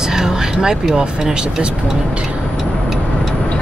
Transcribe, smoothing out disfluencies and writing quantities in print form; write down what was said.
So it might be all finished at this point.